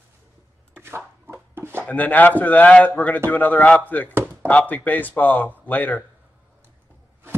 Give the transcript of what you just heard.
And then after that, we're going to do another Optic Baseball later.